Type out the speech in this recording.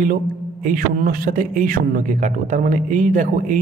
এই শূন্যর সাথে এই শূন্যকে কাটো, তার মানে এই দেখো এই।